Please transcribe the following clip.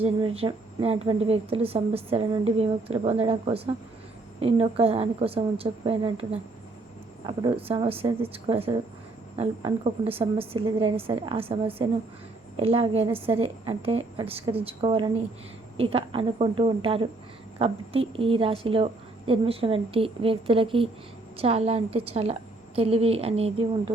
జన్మించినటువంటి వ్యక్తులు సమస్యల నుండి విముక్తులు పొందడం కోసం నిన్నొక్క దానికోసం ఉంచకపోయాను అంటున్నాను. అప్పుడు సమస్యను తెచ్చుకో, అసలు అనుకోకుండా సమస్యలు ఎదురైనా సరే ఆ సమస్యను ఎలాగైనా సరే అంటే పరిష్కరించుకోవాలని ఇక అనుకుంటూ ఉంటారు. కాబట్టి ఈ రాశిలో జన్మించినటువంటి వ్యక్తులకి చాలా అంటే చాలా తెలివి అనేది ఉంటుంది.